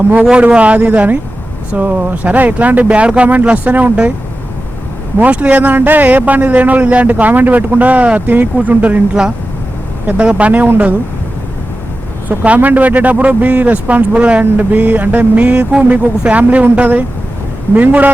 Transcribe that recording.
మోగోడివా అది ఇది అని. సో సరే, ఇట్లాంటి బ్యాడ్ కామెంట్లు వస్తూనే ఉంటాయి. మోస్ట్లీ ఏంటంటే ఏ పని లేని వాళ్ళు ఇలాంటి కామెంట్ పెట్టుకుంటా తిని కూర్చుంటారు ఇంట్లో, పెద్దగా పనే ఉండదు. సో కామెంట్ పెట్టేటప్పుడు be responsible and be, అంటే మీకు ఒక ఫ్యామిలీ ఉంటుంది. మేము కూడా.